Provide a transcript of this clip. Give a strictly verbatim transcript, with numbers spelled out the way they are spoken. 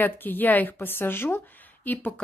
Я их посажу и покажу.